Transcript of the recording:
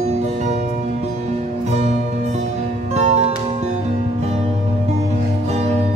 (no speech)